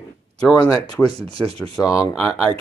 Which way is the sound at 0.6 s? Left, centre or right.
Centre.